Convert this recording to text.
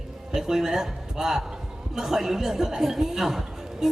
ไปคุยมาแล้ว ว่า ไม่ค่อยรู้เรื่องเท่าไหร่ อ้าว